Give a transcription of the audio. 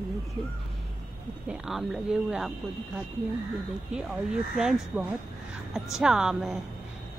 देखिए कितने आम लगे हुए हैं, आपको दिखाती हूँ। ये देखिए, और ये फ्रेंड्स बहुत अच्छा आम है।